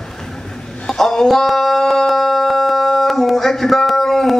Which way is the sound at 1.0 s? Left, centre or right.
Centre.